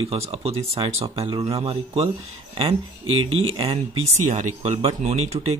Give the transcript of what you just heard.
Because opposite sides of parallelogram are equal, and AD and BC are equal, but no need to take.